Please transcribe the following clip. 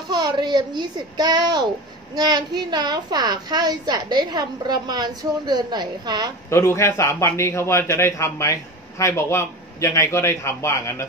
ค่ะเรียม29งานที่น้าฝากให้จะได้ทำประมาณช่วงเดือนไหนคะ เราดูแค่3 วันนี้ครับว่าจะได้ทำไหมไพ่บอกว่ายังไงก็ได้ทำว่างั้นนะ